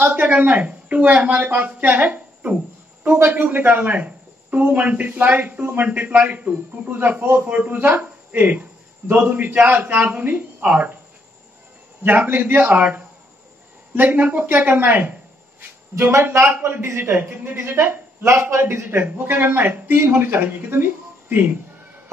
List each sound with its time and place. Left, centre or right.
0.0 s a woman's voice: right
12.0 s speech: right
13.9 s speech: right
16.0 s a man's voice: right
17.2 s speech: right
17.6 s a man's voice: right